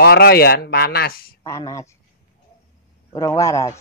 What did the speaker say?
Ora ya, panas. Panas. Urung waras.